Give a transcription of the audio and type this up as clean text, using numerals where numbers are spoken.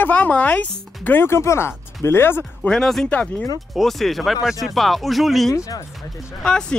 Levar mais, ganha o campeonato, beleza? O Renanzinho tá vindo, ou seja, vai participar o Julinho. Ah, sim.